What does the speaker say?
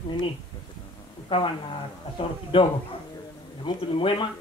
Nini, ukawa na kasoro kidogo, na Mungu ni mwema.